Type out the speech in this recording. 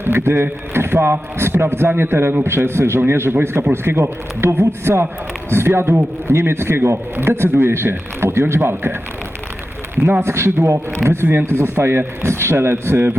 Gdy trwa sprawdzanie terenu przez żołnierzy Wojska Polskiego, dowódca zwiadu niemieckiego decyduje się podjąć walkę. Na skrzydło wysunięty zostaje strzelec.